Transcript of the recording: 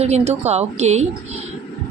কিন্তু কাউকেই।